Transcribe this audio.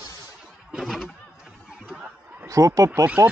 Hop, hop, hop, hop.